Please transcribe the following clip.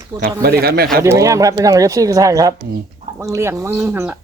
ครับสวัสดีครับแม่ครับ สวัสดีแม่งามครับพี่น้อง FC ทุกท่านครับ วังเลี้ยงวังนึงหันละ